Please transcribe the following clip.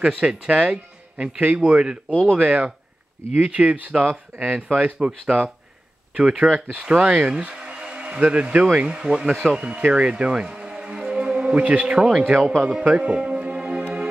Like I said, tagged and keyworded all of our YouTube stuff and Facebook stuff to attract Australians that are doing what myself and Kerry are doing, which is trying to help other people.